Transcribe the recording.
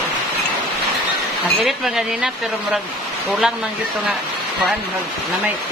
Nag-edit man ganina pero murag kulang man gito nga kuan, murag na may.